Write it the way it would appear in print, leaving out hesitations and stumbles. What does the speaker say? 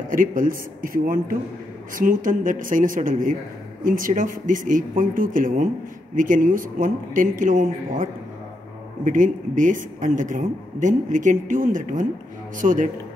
Ripples, if you want to smoothen that sinusoidal wave, instead of this 8.2 kiloohm, we can use one 10 kiloohm pot between base and the ground. Then we can tune that one so that